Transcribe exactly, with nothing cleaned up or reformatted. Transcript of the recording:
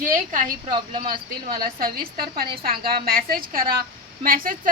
जे काही प्रॉब्लेम असतील मला सविस्तरपणे सांगा, मॅसेज करा. मॅसेजचा.